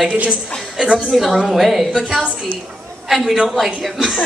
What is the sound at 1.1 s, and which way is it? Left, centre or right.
A man's voice, centre.